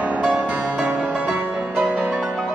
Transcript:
(no speech)